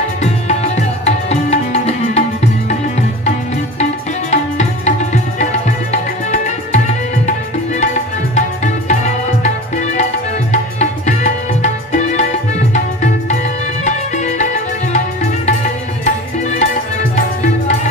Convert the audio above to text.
(no speech)